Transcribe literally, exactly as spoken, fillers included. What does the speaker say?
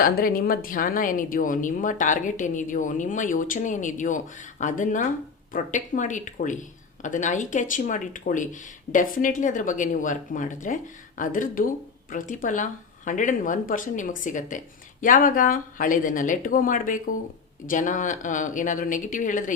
ಅಂದರೆ ನಿಮ್ಮ ಧ್ಯಾನ ಏನಿದೆಯೋ, ನಿಮ್ಮ ಟಾರ್ಗೆಟ್ ಏನಿದೆಯೋ, ನಿಮ್ಮ ಯೋಚನೆ ಏನಿದೆಯೋ ಅದನ್ನು ಪ್ರೊಟೆಕ್ಟ್ ಮಾಡಿ ಇಟ್ಕೊಳ್ಳಿ, ಅದನ್ನು I catchy ಮಾಡಿ ಇಟ್ಕೊಳ್ಳಿ. ಡೆಫಿನೆಟ್ಲಿ ಅದ್ರ ಬಗ್ಗೆ ನೀವು ವರ್ಕ್ ಮಾಡಿದ್ರೆ ಅದರದ್ದು ಪ್ರತಿಫಲ hundred and one percent ನಿಮಗೆ ಸಿಗತ್ತೆ. ಯಾವಾಗ ಹಳೇದನ್ನು let go ಮಾಡಬೇಕು. ಜನ ಏನಾದರೂ ನೆಗೆಟಿವ್ ಹೇಳಿದ್ರೆ.